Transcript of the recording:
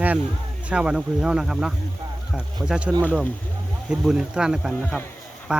ทนชาวบ้านหนองผือเฮานะครับเนาะ ครับประชาชนมาร่วมเฮ็ดบุญเฮ็ดทานกันนะครับ